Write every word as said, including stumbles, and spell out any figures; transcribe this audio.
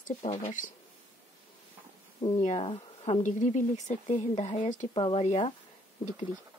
Powers, या हम degree भी लिख सकते हैं, the highest power या डिग्री।